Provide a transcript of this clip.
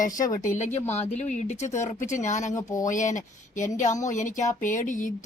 രക്ഷപ്പെട്ടു. ഇല്ലെങ്കിൽ മതിലും ഇടിച്ച് തെറിപ്പിച്ച് ഞാനങ്ങ് പോയേനെ. എന്റെ അമ്മ, എനിക്ക് ആ പേടി.